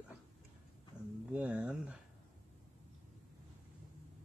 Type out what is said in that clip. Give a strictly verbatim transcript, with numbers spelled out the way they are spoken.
And then.